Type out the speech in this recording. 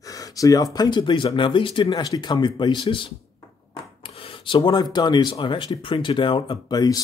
So yeah, I've painted these up. Now, these didn't actually come with bases. So what I've done is I've actually printed out a base.